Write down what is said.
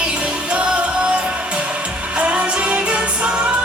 걸 아직은.